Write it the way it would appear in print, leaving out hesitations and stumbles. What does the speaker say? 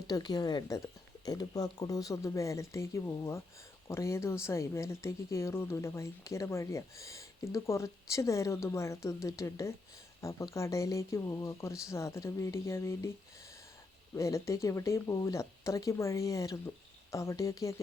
ഇതൊക്കെയാണ് വേണ്ടത്. ഇനിയിപ്പോൾ അക്കുടൂസ് ഒന്ന് മേലത്തേക്ക് പോവുക. കുറേ ദിവസമായി മേലത്തേക്ക് കയറുമൊന്നുമില്ല, ഭയങ്കര മഴയാണ്. ഇന്ന് കുറച്ച് നേരം ഒന്ന് മഴ നിന്നിട്ടുണ്ട്. അപ്പോൾ കടയിലേക്ക് പോവുക, കുറച്ച് സാധനം മേടിക്കാൻ വേണ്ടി. മേലത്തേക്ക് എവിടെയും പോവില്ല, അത്രയ്ക്ക് മഴയായിരുന്നു. അവിടെയൊക്കെ.